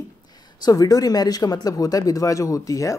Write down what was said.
So widow remarriage का मतलब होता है विधवा जो होती है।